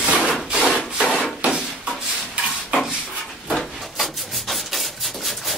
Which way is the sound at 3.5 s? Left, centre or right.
Centre.